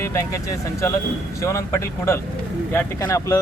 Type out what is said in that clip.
बँकेचे संचालक शिवानंद पाटील कुडल या ठिकाणी आपलं.